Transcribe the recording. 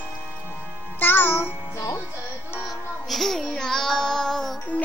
No. No. No.